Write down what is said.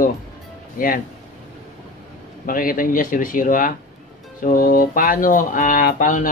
Ayan. Makikita niyo dyan 0 0 ha. So, paano